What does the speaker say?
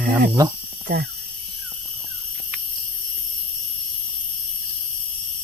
งามอีกเนาะ จ้ะ